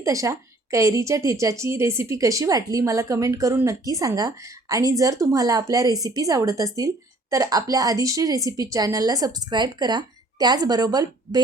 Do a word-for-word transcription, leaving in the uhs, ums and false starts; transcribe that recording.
तशा कैरीच्या ठेच्याची रेसिपी कशी वाटली मला कमेंट करून नक्की सांगा. आणि जर तुम्हाला आपल्या रेसिपीज आवडत असतील तर आपल्या आदिश्री रेसिपी चॅनलला सबस्क्राईब करा. त्याचबरोबर.